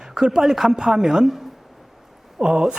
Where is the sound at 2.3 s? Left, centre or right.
Right.